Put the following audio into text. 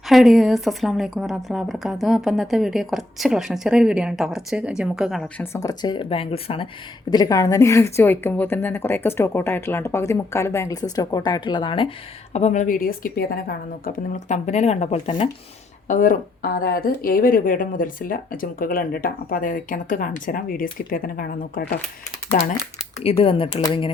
Hi dears, അസ്സലാമു അലൈക്കും വറഹ്മത്തുള്ളാഹി വബറകാതുഹു. അപ്പോൾ ഇന്നത്തെ വീഡിയോ കുറച്ച് കളക്ഷൻ, ചെറിയൊരു വീഡിയോ ആണ് കേട്ടോ. കുറച്ച് ജിമുക്ക കളക്ഷൻസും കുറച്ച് ബാംഗിൾസാണ് ഇതിൽ കാണുന്നത്. നിങ്ങൾ ചോദിക്കുമ്പോൾ തന്നെ കുറേയൊക്കെ സ്റ്റോക്ക് ഔട്ട് ആയിട്ടുള്ളതാണ്. പകുതി മുക്കാൽ bangles stock out ആയിട്ടുള്ളതാണ്. അപ്പോൾ നമ്മൾ വീഡിയോ സ്കിപ്പ് ചെയ്യാതെ തന്നെ കാണാൻ നോക്കുക. അപ്പോൾ നമ്മൾ തമ്പനയിൽ കണ്ട പോലെ തന്നെ വെറും, അതായത് 70 രൂപയുടെ മുതൽസുള്ള ജുമുക്കകളുണ്ട് കേട്ടോ. അപ്പോൾ അതൊക്കെയാന്നൊക്കെ കാണിച്ചു തരാം. വീഡിയോ സ്കിപ്പ് ചെയ്യാതെ തന്നെ കാണാൻ നോക്കാം കേട്ടോ. ഇതാണ് ഇത് വന്നിട്ടുള്ളത് ഇങ്ങനെ.